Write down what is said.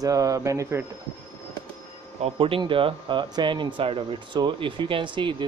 A benefit of putting the fan inside of it. So if you can see,